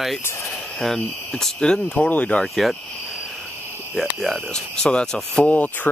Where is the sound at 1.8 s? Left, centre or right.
Left.